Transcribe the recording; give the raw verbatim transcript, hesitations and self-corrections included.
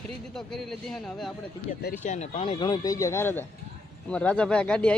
ખરીદી તો કરી લીધી છે ને હવે આપણે થઈ ગયા તરસ્યા ને પાણી ઘણું પી ગયા. કાં રાજા? અમારા રાજાભાઈ ગાડી.